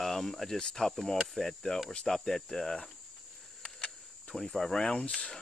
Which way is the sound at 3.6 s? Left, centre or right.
Centre.